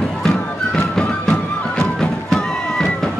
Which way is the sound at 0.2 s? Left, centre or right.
Centre.